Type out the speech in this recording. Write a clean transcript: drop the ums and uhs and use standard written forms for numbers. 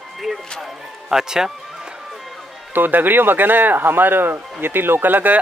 भीड़ भाड़ है। अच्छा, तो दगड़ियों मकने हमार यति लोकल।